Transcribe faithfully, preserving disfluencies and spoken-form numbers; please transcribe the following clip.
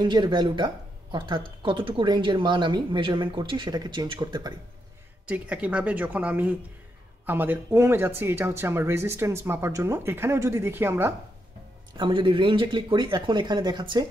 রেঞ্জের ভ্যালুটা, অর্থাৎ কতটুকু রেঞ্জের মান আমি মেজারমেন্ট করছি সেটাকে চেঞ্জ করতে পারি। ঠিক একইভাবে যখন আমি আমাদের ওহমে যাচ্ছি, এটা হচ্ছে আমার রেজিস্ট্যান্স মাপার জন্য। এখানেও যদি দেখি আমরা, আমি যদি রেঞ্জে ক্লিক করি, এখন এখানে দেখাচ্ছে।